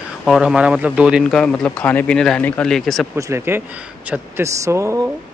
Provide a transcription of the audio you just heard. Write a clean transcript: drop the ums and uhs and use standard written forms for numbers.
और हमारा मतलब 2 दिन का मतलब खाने पीने रहने का लेके सब कुछ लेके 3600।